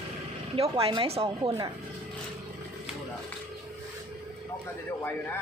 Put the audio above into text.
ยกไหวไหมสองคนอะ นู่นแล้ว นกน่าจะยกไหวอยู่นะ